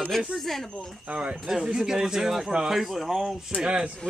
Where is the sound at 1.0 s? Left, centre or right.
Right.